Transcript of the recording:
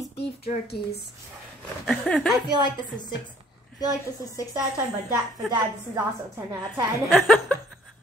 Beef jerkies. I feel like this is 6. I feel like this is 6 out of 10, but for Dad, this is also 10 out of 10.